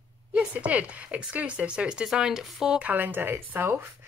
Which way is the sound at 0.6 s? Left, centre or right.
Right.